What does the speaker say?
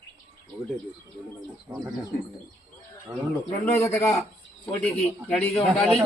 రెండో జతగా పోటీకి రెడీగా ఉండాలి.